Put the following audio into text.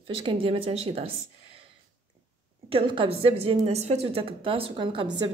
فاش كندير مثلا شي درس كنلقى بزاف ديال الناس فاتوا داك الدرس، وكنلقى بزاف.